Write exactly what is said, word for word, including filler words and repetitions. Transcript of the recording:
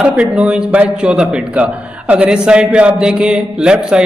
Feet now inch by चौदह feet का। अगर इस साइड पे आप देखें, लेफ्ट साइड।